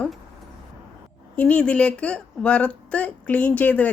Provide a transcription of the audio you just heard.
ഇനി ഇതിലേക്ക് വറുത്ത് ക്ലീൻ ചെയ്ത്.